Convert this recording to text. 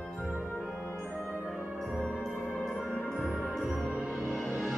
(no speech)